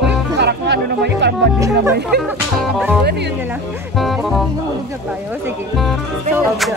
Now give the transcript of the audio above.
Parang ano naman yun, parang bading naman yun. Ano yun na lang? Nahulog na tayo. Sige. So,